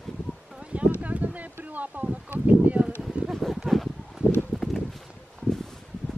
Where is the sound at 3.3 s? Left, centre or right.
Centre.